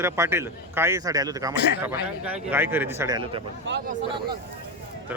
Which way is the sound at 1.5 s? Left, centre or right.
Left.